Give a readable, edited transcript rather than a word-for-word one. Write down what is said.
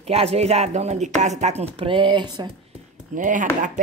Que às vezes a dona de casa tá com pressa, né? Já tá.